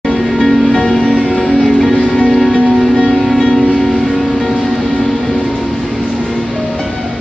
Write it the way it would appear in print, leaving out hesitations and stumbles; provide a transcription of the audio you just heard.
(no speech)